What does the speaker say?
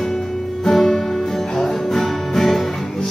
หากวันหนึ่ง